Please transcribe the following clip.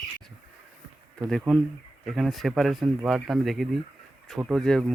তো দেখুন এখানে সেপারেশন বারটা আমি দেখিয়ে দিই। ছোটো যে।